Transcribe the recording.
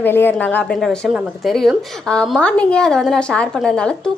வெளியேறினாங்க அப்படின்ற விஷயம் நமக்கு தெரியும். மார்னிங்கே அதை வந்து நான் ஷேர் பண்ணதுனால.